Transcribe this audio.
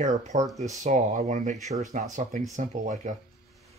Tear apart this saw, I want to make sure it's not something simple like a